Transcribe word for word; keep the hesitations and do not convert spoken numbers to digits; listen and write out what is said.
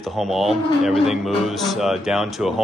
The Homall, everything moves uh, down to a home.